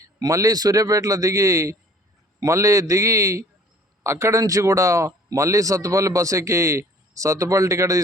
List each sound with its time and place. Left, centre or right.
0.0 s a man's voice: right